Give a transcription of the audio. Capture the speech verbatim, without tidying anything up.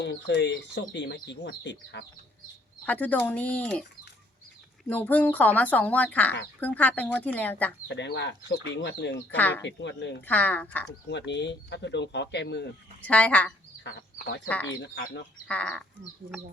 เคยโชคดีมากี่งวดติดครับ พระธุดงค์นี่ หนูเพิ่งขอมาสองงวดค่ะ ครับ เพิ่งพลาดไปงวดที่แล้วจ้ะ แสดงว่าโชคดีงวดหนึ่งก็ ค่ะ มาผิดงวดหนึ่ง ค่ะค่ะ งวดนี้พระธุดงค์ขอแก้มือ ใช่ค่ะ ครับ ขอให้โชคดีนะครับเนาะ ค่ะ พิมพ์